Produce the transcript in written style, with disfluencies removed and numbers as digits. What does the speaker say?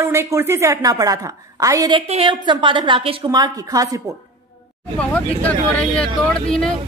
उन्हें कुर्सी से हटना पड़ा था। आइए देखते हैं उप संपादक राकेश कुमार की खास रिपोर्ट। बहुत दिक्कत हो रही है, तोड़ दी ने।